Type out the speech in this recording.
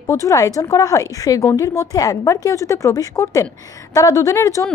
পুজোর আয়োজন করা হয়, সেই গণ্ডির মধ্যে একবার কেউ যদি প্রবেশ করতেন, তারা দুদিনের জন্য।